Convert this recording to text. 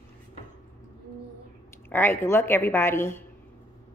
All right, good luck, everybody.